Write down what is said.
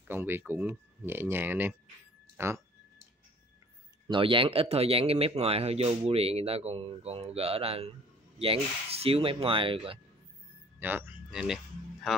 Công việc cũng nhẹ nhàng anh em. Đó, nội dán ít thôi, dán cái mép ngoài thôi, vô bưu điện người ta còn gỡ ra, dán xíu mép ngoài rồi. Đó anh em.